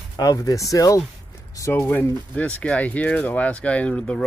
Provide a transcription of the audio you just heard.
of the sill. So when this guy here, the last guy in the row,